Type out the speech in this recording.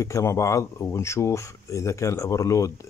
مع بعض ونشوف إذا كان ال overload.